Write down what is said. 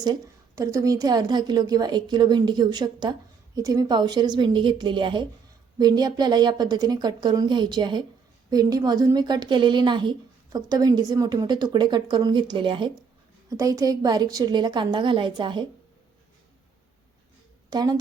असेल तर तुम्ही इथे अर्धा किलो किंवा 1 किलो भेंडी घेऊ शकता. इथे मी पावशेरच भेंडी घेतलेली आहे. भेंडी आपल्याला या पद्धतीने कट करून घ्यायची आहे. भेंडीमधून मी कट केलेली नाही, फक्त भेंडीचे मोठे मोठे तुकडे कट करून घेतलेले आहेत. आता इथे एक बारीक चिरलेला कांदा घालायचा आहे. त्यानंतर.